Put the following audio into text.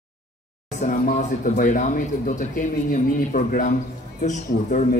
Së namazit të Bajramit do të kemi një mini program të shkurtër me.